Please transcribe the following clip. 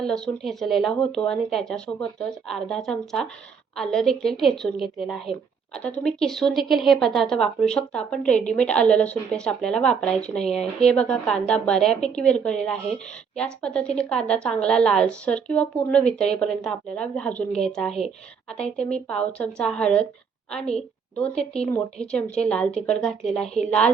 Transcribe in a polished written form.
लसूण ठेचलेला होतो आणि त्याच्यासोबतच अर्धा चमचा आलं देखील ठेचून घेतलेला आहे. आता तुम्ही किसून देखील हे पदार्थ वापरू शकता, पण रेडीमेड आलं लसूण पेस्ट आपल्याला वापरायची नाही आहे. हे बघा, कांदा बऱ्यापैकी विरघळलेला आहे. याच पद्धतीने कांदा चांगला लालसर किंवा पूर्ण वितळेपर्यंत आपल्याला भाजून घ्यायचा आहे. आता इथे मी पाव चमचा हळद आणि 2 ते 3 मोठे चमचे लाल तिखट घातलेला आहे. लाल.